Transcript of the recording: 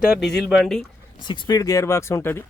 Diesel బండి, 6 speed gear box ఉంటుంది.